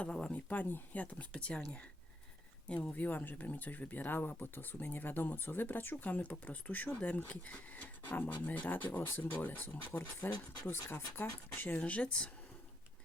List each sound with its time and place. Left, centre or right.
0.0 s speech: centre
2.6 s speech: left
11.8 s speech: left